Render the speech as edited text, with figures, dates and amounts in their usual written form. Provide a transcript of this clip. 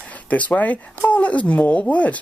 This way. Oh, look, there's more wood.